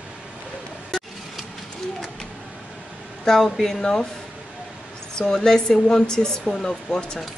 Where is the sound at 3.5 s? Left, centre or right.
Centre.